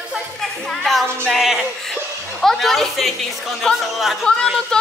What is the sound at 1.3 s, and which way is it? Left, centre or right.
Speech, centre.